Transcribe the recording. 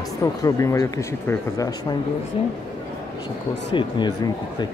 Sziasztok, Robin vagyok, és itt vagyok az ásványbörzén, és akkor szétnézünk itt egy